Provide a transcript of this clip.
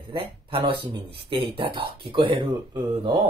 ですね。楽しみにしていたと聞こえるのを。